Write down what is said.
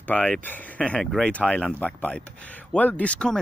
Pipe, Great Highland Bagpipe. Well, this comment.